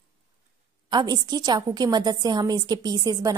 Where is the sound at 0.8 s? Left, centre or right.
Right.